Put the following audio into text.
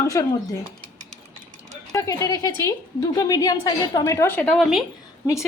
মাংসের মধ্যে কেটে রেখেছি দুটো মিডিয়াম সাইজের টমেটো, সেটাও আমি মিক্সি।